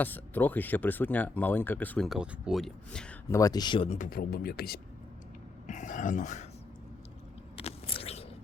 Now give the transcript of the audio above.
Трохи ще присутня маленька кислинка от в плоді. Давайте ще один попробуємо якийсь. Ану.